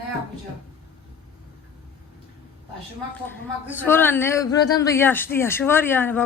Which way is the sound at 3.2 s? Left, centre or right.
Centre.